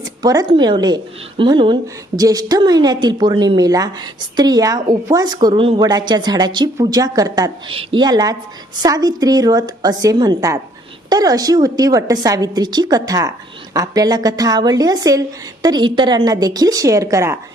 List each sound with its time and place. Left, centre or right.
0.2 s a woman's voice: centre